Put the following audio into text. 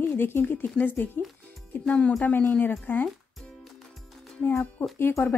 देखिए इनकी थिकनेस देखिए कितना मोटा मैंने इन्हें रखा है। मैं आपको एक और।